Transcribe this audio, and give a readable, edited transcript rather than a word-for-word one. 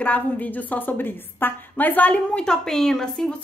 Gravo um vídeo só sobre isso, tá? Mas vale muito a pena, assim,